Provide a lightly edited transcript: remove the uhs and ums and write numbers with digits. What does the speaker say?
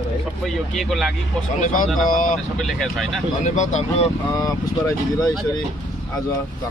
सबै यो के को लागि कसको सम्झनामा भन्ने सबै लेखेको छ हैन। धन्यवाद हाम्रो पुष्पा राई दिदीलाई यसरी आज।